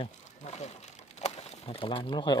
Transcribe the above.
มัดกับบ้านมันค่อย